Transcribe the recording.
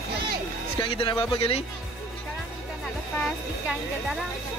Sekarang kita nak buat apa, Kelly? Sekarang kita nak lepas ikan ke dalam.